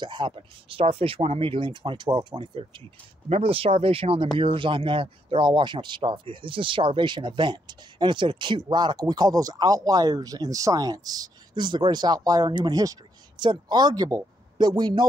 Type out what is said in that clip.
That happened. Starfish went immediately in 2012, 2013. Remember the starvation on the Muurzyme there? They're all washing up starfish. It's a starvation event, and it's an acute radical. We call those outliers in science. This is the greatest outlier in human history. It's unarguable that we know.